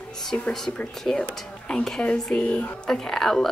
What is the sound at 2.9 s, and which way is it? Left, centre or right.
Speech, centre.